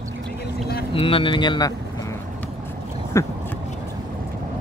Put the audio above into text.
Naniningil na.